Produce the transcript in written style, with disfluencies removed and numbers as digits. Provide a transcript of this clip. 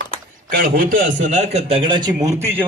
कारण होतं असं ना का दगडाची मूर्ती जेव्हा